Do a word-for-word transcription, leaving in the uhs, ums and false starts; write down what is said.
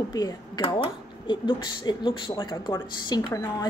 Be a goer. It looks it looks like I got it synchronized.